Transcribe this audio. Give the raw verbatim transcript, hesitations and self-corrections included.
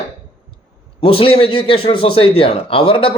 മുസ്ലിം educational സൊസൈറ്റിയാണ്. അവരുടെ.